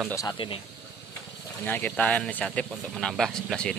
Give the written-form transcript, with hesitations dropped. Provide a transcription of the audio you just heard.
Untuk saat ini. Makanya kita inisiatif untuk menambah sebelah sini.